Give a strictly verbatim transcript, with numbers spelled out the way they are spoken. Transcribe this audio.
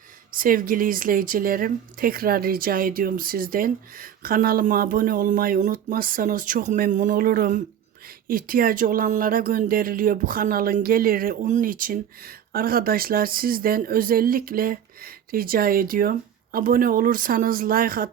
Sevgili izleyicilerim, tekrar rica ediyorum sizden. Kanalıma abone olmayı unutmazsanız çok memnun olurum. İhtiyacı olanlara gönderiliyor bu kanalın geliri. Onun için arkadaşlar sizden özellikle rica ediyorum. Abone olursanız, like.